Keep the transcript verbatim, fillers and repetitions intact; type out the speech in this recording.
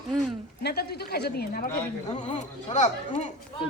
না তা তুই তো খাইছ দিয়ে না আবার খাবি। সরাব।